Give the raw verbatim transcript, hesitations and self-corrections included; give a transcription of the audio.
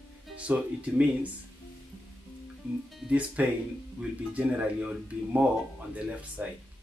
So it means this pain will be generally or be more on the left side.